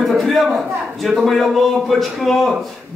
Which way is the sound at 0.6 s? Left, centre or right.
Centre.